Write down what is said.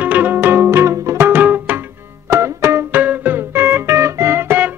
(no speech)